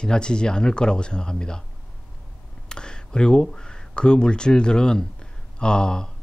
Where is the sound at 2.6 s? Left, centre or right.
Centre.